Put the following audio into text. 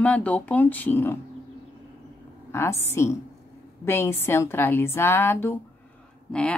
Do pontinho. Assim, bem centralizado, né?